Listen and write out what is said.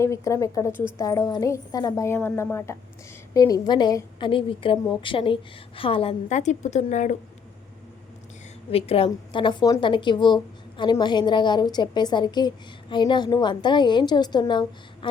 విక్రమ్ ఎక్కడ చూస్తాడో అని తన భయం అన్నమాట. నేను ఇవ్వనే అని విక్రమ్ మోక్షని హాలంతా తిప్పుతున్నాడు. విక్రమ్ తన ఫోన్ తనకివ్వు అని మహేంద్ర గారు చెప్పేసరికి, అయినా నువ్వు అంతగా ఏం చూస్తున్నావు?